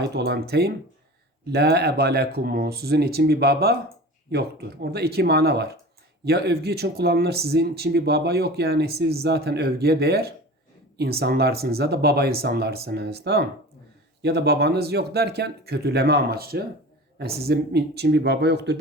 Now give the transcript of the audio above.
Ait olan Teym la ebalekumu, sizin için bir baba yoktur. Orada iki mana var. Ya övgü için kullanılır, sizin için bir baba yok, yani siz zaten övgüye değer insanlarsınız ya da baba insanlarsınız, tamam mı? Ya da babanız yok derken kötüleme amaçlı. Yani sizin için bir baba yoktur.